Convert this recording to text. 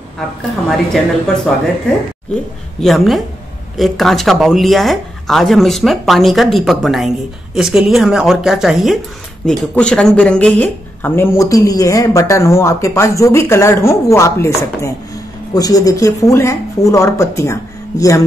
आपका हमारे चैनल पर स्वागत है। ये हमने एक कांच का बाउल लिया है। आज हम इसमें पानी का दीपक बनाएंगे। इसके लिए हमें और क्या चाहिए, देखिए कुछ रंग बिरंगे ये हमने मोती लिए हैं, बटन हो आपके पास, जो भी कलर्ड हो वो आप ले सकते हैं। कुछ ये देखिए फूल हैं, फूल और पत्तियां ये हमने।